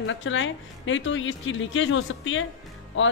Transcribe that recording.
न चलाएं, नहीं तो इसकी लीकेज हो सकती है। और।